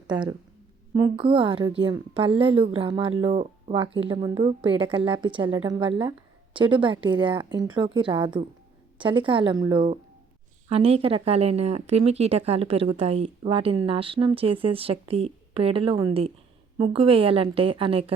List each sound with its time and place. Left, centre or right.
0.1 s a woman's voice: centre